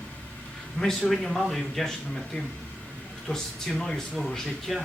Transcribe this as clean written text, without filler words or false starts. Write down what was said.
Ми сьогодні мало є вдячними тим, хто з ціною свого життя.